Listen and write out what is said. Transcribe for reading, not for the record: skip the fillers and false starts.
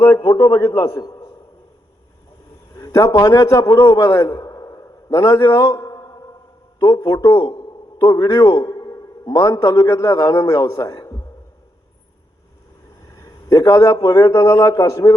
एक फोटो बघितला असेल, त्या पाण्याच्या पुढे उभा राहिलं. धनाजीराव, तो फोटो, तो व्हिडिओ माण तालुक्यातल्या राणंदगावचा आहे. एखाद्या पर्यटनाला काश्मीर.